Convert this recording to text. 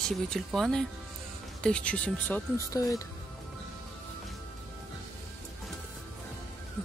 Красивые тюльпаны. 1700 он стоит.